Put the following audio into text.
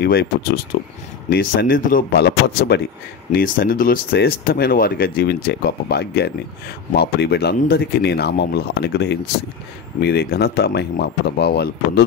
వైపు చూస్తూ నీ సన్నిధిలో బలపరచబడి నీ సన్నిధిలో శ్రేష్టమైన వారిగా జీవించే గొప్ప భాగ్యాన్ని మా ప్రియబిడ్డలందరికీ నీ నామంలో అనుగ్రహించి మీరే ఘనత మహిమ ప్రభావాలు పొందు.